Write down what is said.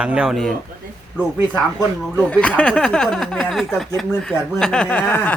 หลังแล้วนี่ ลูกมีสามคน ลูกมีสามคนสี่คน แม่มีตั้ง 70,000 80,000 นะแม่